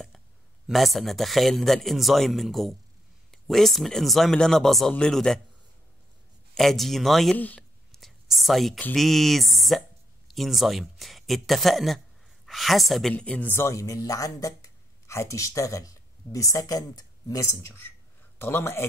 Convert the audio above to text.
مثلا نتخيل ان ده الانزيم من جوه، واسم الانزيم اللي أنا بظلله ده adenyl cyclase enzyme. اتفقنا حسب الانزيم اللي عندك هتشتغل ب second messenger. طالما.